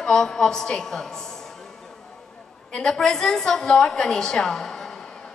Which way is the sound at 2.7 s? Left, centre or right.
Centre.